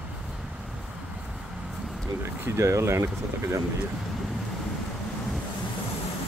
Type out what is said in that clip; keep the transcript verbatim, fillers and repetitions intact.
دیکھی جائیو لائن کتھوں تک جاندی ہے۔